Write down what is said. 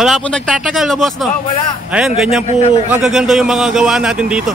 Wala po nagtatagal, no, boss, no? Oh, wala. Ayan, ganyan po kagaganda yung mga gawa natin dito.